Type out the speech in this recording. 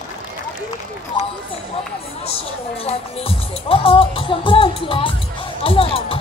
Addirittura tu sei troppo. Oh oh, siamo pronti, eh? Allora.